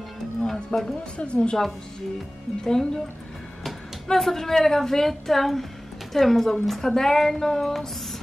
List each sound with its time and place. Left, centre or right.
0.4 s music: centre
1.1 s a woman's voice: left
2.6 s speech: centre